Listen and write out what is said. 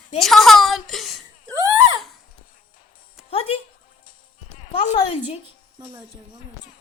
Can. Hadi. Vallahi ölecek. Vallahi öleceğim, vallahi öleceğim.